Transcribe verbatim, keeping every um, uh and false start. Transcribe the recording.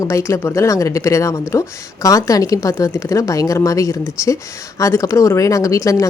பைக்கில் போகிறதால நாங்கள் ரெண்டு பேரே தான் வந்துட்டோம். காற்று அன்றைக்கின்னு பார்த்து வந்து பார்த்தீங்கன்னா பயங்கரமாகவே இருந்துச்சு. அதுக்கப்புறம் ஒரு வழியாக நாங்கள் வீட்டிலேருந்து.